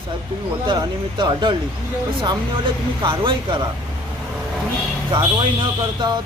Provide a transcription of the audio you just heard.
साहेब, तुम्ही बोलताय अनियमितता आढळली, पण सामनेवाले तुम्ही कारवाई करा. तुम्ही कारवाई न करता.